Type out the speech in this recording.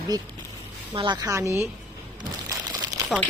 บิ๊ก มาราคานี้